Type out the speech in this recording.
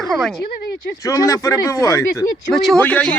Виховані. Чого мене перебиваєте? Ви чого Бо я є.